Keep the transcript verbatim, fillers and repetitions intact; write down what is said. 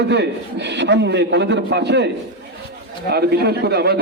সামনে, কলেজের পাশে, আর বিশেষ করে আমাদের।